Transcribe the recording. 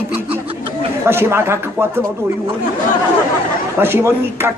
Faceva 'a cacca quattro volte 'o juorno. Faceva ogni cacca.